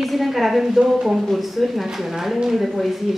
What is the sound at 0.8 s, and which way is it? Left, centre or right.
Speech, centre.